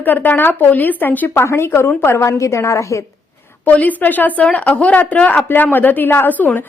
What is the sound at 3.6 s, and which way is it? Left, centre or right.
A woman's voice, left.